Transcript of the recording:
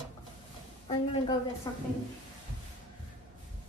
I'm gonna go get something.